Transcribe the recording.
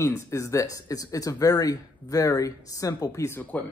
Is this. It's a very, very simple piece of equipment.